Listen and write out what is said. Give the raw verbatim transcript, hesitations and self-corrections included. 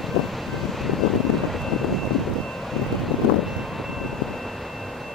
(no speech)